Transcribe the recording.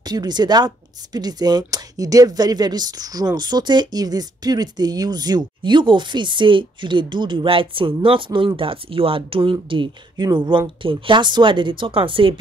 Spirit, say that spirit, e dey very very strong. So tey if the spirit dey use you, you go feel say you dey do the right thing, not knowing that you are doing the wrong thing. That's why they dey talk and say.